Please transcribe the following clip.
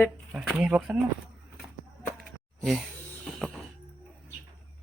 Ah, sige, buksan mo. Sige.